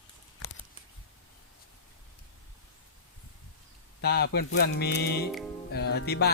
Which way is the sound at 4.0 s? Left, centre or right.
Left.